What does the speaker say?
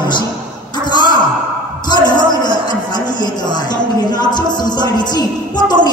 是。阿头，看好伊就按欢喜的大。当然啦，这自在日子，我当然。